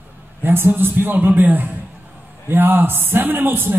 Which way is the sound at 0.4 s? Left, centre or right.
Right.